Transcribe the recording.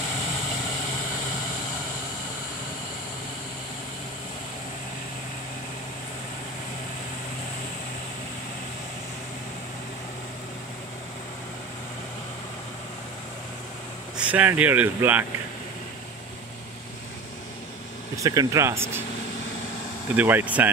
Sand here is black. It's a contrast to the white sand.